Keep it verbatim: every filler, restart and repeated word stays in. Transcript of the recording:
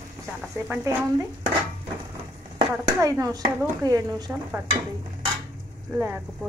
చాలాసేపు అంటే ఏముంది, పడుతుంది ఐదు నిమిషాలు, ఒక ఏడు నిమిషాలు పడుతుంది. లేకపోతే.